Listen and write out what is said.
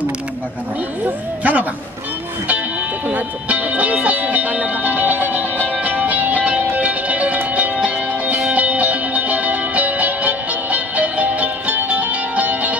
キャラバン。ちょっと待って。ここに刺すのかな。